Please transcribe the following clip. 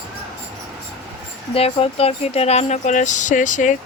দেখো তরকারিটা রান্না করার শেষে।